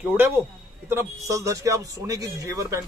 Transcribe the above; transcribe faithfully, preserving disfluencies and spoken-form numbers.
क्यों है वो इतना सज धज के आप सोने की जेवर पहन।